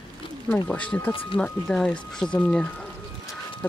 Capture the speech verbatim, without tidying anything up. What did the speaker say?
No i właśnie, ta cudna idea jest przeze mnie.